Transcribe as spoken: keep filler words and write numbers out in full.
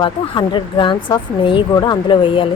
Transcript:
Hundred grams of నెయ్యి కూడా అందులో వేయాలి.